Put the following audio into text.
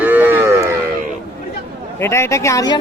এটা কি আরিয়ান?